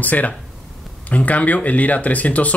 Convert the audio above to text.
Cera. En cambio, el Lira 308.